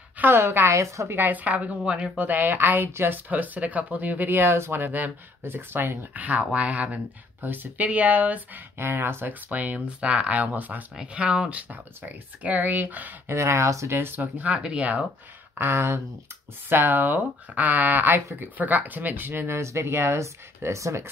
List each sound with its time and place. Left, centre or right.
0.2 s a woman's voice: right
0.7 s speech: right
1.1 s speech: right
3.3 s speech: right
7.4 s speech: right
8.7 s speech: right
13.3 s speech: right
13.8 s speech: right
14.4 s speech: right
15.5 s a woman's voice: right
16.6 s speech: right